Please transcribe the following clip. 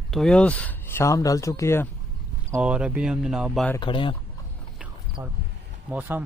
तो व्यूअर्स शाम ढल चुकी है और अभी हम जनाब बाहर खड़े हैं और मौसम।